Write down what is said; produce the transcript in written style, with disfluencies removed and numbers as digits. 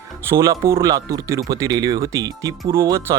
Solapur Latur Tirupati railway होती ती पूर्ववत चालू.